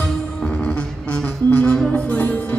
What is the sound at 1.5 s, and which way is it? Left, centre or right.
Music, left.